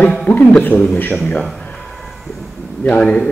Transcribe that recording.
Bugün de sorun yaşamıyor. Yani.